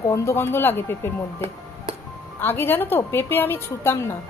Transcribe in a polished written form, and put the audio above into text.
গন্ধ গন্ধ লাগে পেঁপের মধ্যে। আগে জানো তো পেঁপে আমি ছুতাম না।